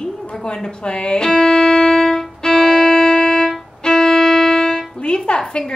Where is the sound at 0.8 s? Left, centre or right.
Left.